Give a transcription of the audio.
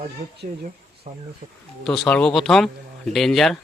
তো সর্বপ্রথম ডেঞ্জার।